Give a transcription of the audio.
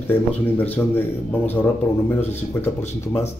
Tenemos una inversión de, vamos a ahorrar por lo menos el 50% más.